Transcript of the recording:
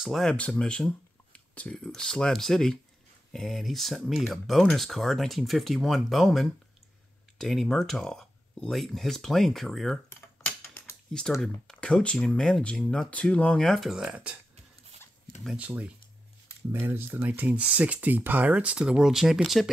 Slab submission to Slab City, and he sent me a bonus card, 1951 Bowman, Danny Murtaugh, late in his playing career. He started coaching and managing not too long after that. Eventually managed the 1960 Pirates to the World Championship.